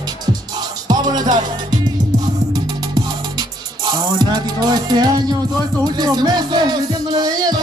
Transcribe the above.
Vamos, Natalia. Vamos, Nati, todo este año, todos estos últimos meses, metiéndole de lleno.